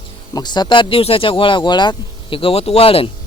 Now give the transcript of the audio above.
मग 7-8 दिवसाच्या गोळागोळात हे गवत वाढन.